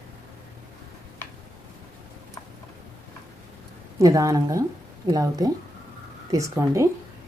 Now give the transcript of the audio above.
నిదానంగా ఇలా అయితే తీసుకోండి.